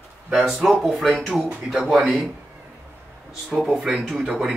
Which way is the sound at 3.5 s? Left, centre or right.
Centre.